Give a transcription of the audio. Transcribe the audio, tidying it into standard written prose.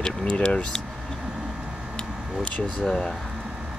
Meters, which is